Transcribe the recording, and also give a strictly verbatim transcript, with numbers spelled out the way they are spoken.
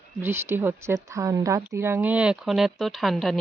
বৃষ্টি হচ্ছে, ঠান্ডা। দিরাঙে এখন এত ঠান্ডা নেই।